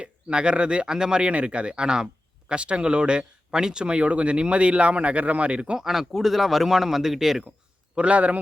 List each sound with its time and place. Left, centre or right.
0.0 s speech: right
0.9 s speech: centre
5.8 s speech: centre
7.9 s a man's voice: right